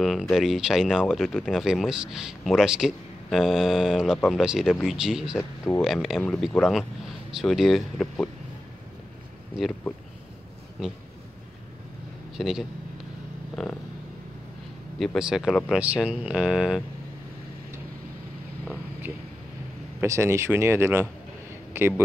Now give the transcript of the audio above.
Dari China waktu tu tengah famous, murah sikit, 18 AWG, 1 mm lebih kurang lah. So dia reput. Dia reput ni macam ni kan. Dia pasal kalau perasan, okay. Perasan isu ni adalah kabel.